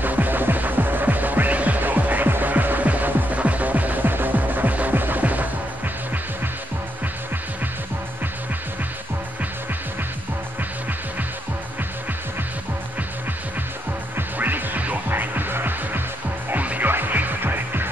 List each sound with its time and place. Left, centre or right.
0.0 s music: right
14.1 s music: right